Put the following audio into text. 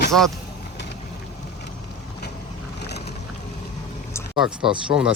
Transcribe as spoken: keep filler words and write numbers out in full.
Зад. Так, Стас, що в нас?